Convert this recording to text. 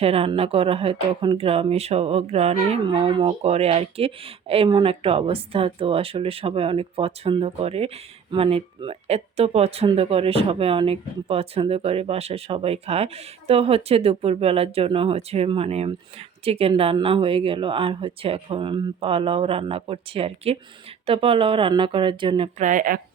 রান্না করা হয় তখন গ্রামে সব গ্রামে ম ম করে আর কি, এমন একটা অবস্থা। তো আসলে সবাই অনেক পছন্দ করে, মানে এত পছন্দ করে, সবাই অনেক পছন্দ করে, বাসায় সবাই খায়। তো হচ্ছে দুপুরবেলার জন্য হচ্ছে মানে চিকেন রান্না হয়ে গেল, আর হচ্ছে এখন পোলাও রান্না করছি আর কি। তো পোলাও রান্না করার জন্য প্রায় এক